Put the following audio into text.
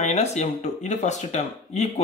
Minus m2. இது first term equal.